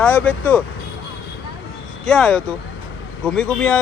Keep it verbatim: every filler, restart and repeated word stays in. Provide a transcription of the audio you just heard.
આવ્યો બે તું? ક્યાં આવ્યો તું? ઘૂમી ઘૂમી આવ્યો?